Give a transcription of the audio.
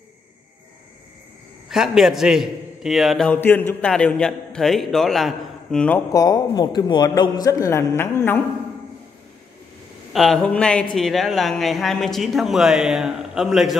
Khác biệt gì? Thì đầu tiên chúng ta đều nhận thấy đó là nó có một cái mùa đông rất là nắng nóng. Hôm nay thì đã là ngày 29 tháng 10 âm lịch rồi.